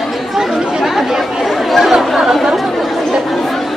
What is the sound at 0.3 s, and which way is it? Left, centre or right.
Chatter, centre.